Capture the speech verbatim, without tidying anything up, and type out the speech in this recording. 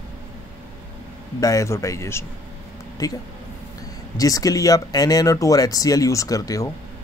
डायजोटाइजेशन, ठीक है, जिसके लिए आप N N O two और H C L use करते हो।